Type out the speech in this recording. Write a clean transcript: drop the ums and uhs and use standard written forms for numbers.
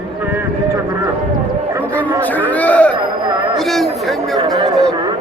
무금진리의 무진 생명력으로.